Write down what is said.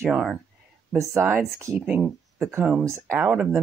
Yarn. Besides keeping the combs out of the